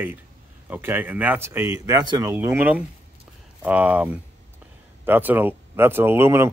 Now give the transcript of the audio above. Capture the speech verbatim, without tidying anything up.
Okay, and that's a that's an aluminum. Um, that's an that's an aluminum.